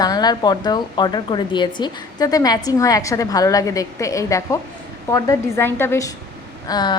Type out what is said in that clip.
জানালার পর্দাও অর্ডার করে দিয়েছি, যাতে ম্যাচিং হয়, একসাথে ভালো লাগে দেখতে। এই দেখো পর্দার ডিজাইনটা বেশ।